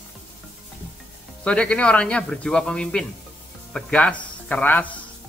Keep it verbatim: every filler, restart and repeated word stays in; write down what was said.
Zodiak ini orangnya berjiwa pemimpin, tegas, keras,